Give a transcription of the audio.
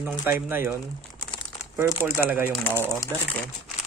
Nung time na yon, purple talaga yung ma-order ko.